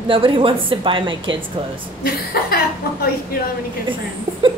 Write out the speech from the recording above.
Nobody wants to buy my kids' clothes. Well, you don't have any good friends.